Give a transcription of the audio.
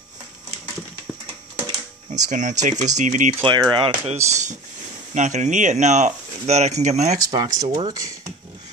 I'm just going to take this DVD player out because I'm not going to need it now that I can get my Xbox to work.